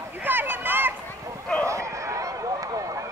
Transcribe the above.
You got him, Max!